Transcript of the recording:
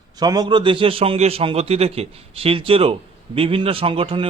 সমগ্র দেশের সঙ্গে সঙ্গতি রেখে শিলচরেও বিভিন্ন সংগঠনের।